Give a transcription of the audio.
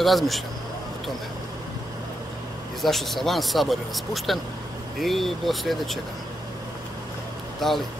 Razmišljam o tome. Izašao sam van, Sabor je raspušten i do sljedećega. Da li?